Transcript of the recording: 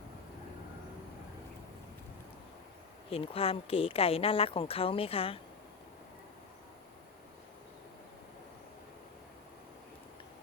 เห็นความเก๋ไก่น่ารักของเขาไหมคะ?